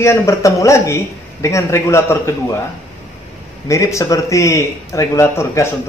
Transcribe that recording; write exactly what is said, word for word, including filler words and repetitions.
Kemudian bertemu lagi dengan regulator kedua, mirip seperti regulator gas untuk